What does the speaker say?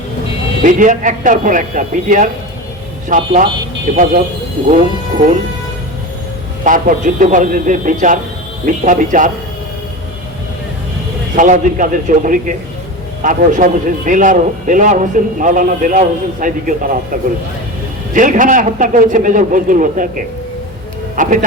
BDR একটার পর একটা, বিডিআর, শাপলা, হেফাজত, গুম, খুন, তারপর যুদ্ধাপরাধীদের বিচার, মিথ্যা বিচার, সালাউদ্দিন কাদের চৌধুরীকে, তারপর সর্বশেষ দেলোয়ার হোসেন, মাওলানা দেলোয়ার হোসেন সাইদিকেও তারা হত্যা করেছে, জেলখানায় হত্যা করেছে মেজর ফজলুল হককে। আপনি।